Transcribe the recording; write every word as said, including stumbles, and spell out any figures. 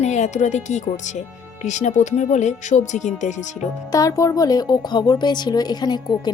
এত রাতে কি করছে। কৃষ্ণা প্রথমে বলে সবজি কিনতে এসেছিল, তারপর বলে ও খবর পেয়েছিল এখানে কোকেন।